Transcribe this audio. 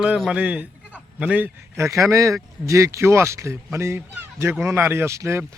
মানে মানে এখানে যে কেউ আসলে, মানে যে কোনো নারী আসলে।